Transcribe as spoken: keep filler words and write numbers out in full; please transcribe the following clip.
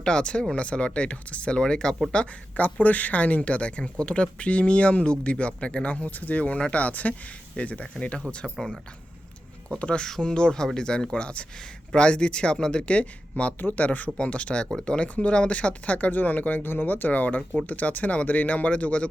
আছে ওড়না সালোয়ারটা, এটা হচ্ছে সালোয়ারের কাপড়টা। কাপড়ের শাইনিংটা দেখেন কতটা প্রিমিয়াম লুক দিবে আপনাকে। না হচ্ছে যে ওড়নাটা আছে, এই যে দেখেন এটা হচ্ছে আপনার ওড়নাটা, কতটা সুন্দরভাবে ডিজাইন করা আছে। প্রাইস দিচ্ছি আপনাদেরকে মাত্র তেরোশো পঞ্চাশ টাকা করে। তো অনেকক্ষণ ধরে আমাদের সাথে থাকার জন্য অনেক অনেক ধন্যবাদ। যারা অর্ডার করতে চাচ্ছেন আমাদের এই নাম্বারে যোগাযোগ।